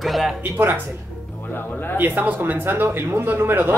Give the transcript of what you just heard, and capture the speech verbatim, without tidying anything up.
Y por Axel. Hola, hola. Y estamos comenzando el mundo número dos.